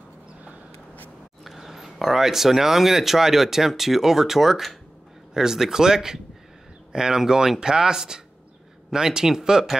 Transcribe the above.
All right, so now I'm gonna try to attempt to over torque. There's the click, and I'm going past 19 foot-pounds.